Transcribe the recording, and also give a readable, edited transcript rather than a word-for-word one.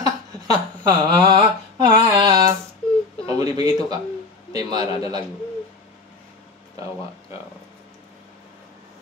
Kau boleh begitu kah? Time marah ada lagu. Tawa kau.